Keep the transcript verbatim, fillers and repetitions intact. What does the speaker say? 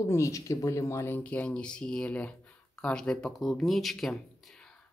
Клубнички были маленькие, они съели. Каждой по клубничке.